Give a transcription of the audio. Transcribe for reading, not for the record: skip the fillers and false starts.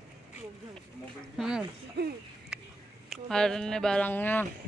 Hari ini barangnya.